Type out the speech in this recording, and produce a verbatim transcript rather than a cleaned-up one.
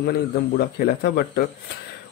ने एकदम बुरा खेला था, बट।